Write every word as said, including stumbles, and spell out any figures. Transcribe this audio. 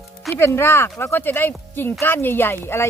ที่เป็นรากแล้วก็จะได้กิ่งก้านใหญ่ ๆ อะไร